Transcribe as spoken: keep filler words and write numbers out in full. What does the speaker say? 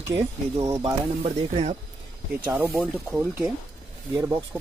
के ये जो बारह नंबर देख रहे हैं आप, ये चारों बोल्ट खोल के गियर बॉक्स को।